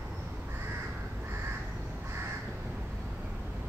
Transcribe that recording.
(no speech)